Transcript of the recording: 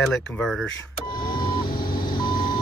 Pellet converters.